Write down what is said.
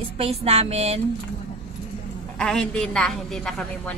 Space namin. Ah, hindi na kami muna.